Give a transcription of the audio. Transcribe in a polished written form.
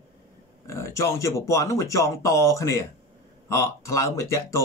ចងជាប្រព័ន្ធហ្នឹងវាចងតគ្នាហ៎ថ្លើមវាតាក់ទ